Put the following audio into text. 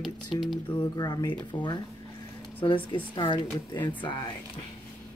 It to the little girl I made it for. So let's get started with the inside.